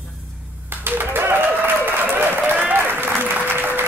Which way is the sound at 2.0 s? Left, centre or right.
Right.